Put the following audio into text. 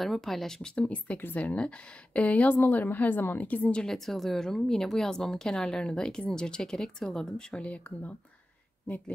Paylaşmıştım istek üzerine. Yazmalarımı her zaman iki zincirle tığlıyorum. Yine bu yazmamın kenarlarını da iki zincir çekerek tığladım. Şöyle yakından.